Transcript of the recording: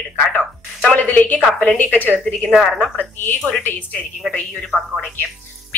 എടുക്കാം കേട്ടോ. നമ്മൾ ഇതിലേക്ക് കപ്പലണ്ടിയൊക്കെ ചേർത്തിരിക്കുന്ന കാരണം പ്രത്യേക ഒരു ടേസ്റ്റ് ആയിരിക്കും കേട്ടോ ഈ ഒരു പക്കോടയ്ക്ക്.